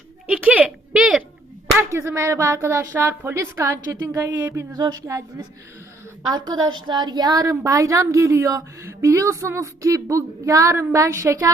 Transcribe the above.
2, 1. Herkese merhaba arkadaşlar. Polis Kaan Çetinkaya'ya hepiniz hoş geldiniz. Arkadaşlar, yarın bayram geliyor. Biliyorsunuz ki bu yarın ben şeker